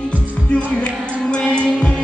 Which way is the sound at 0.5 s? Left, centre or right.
Left.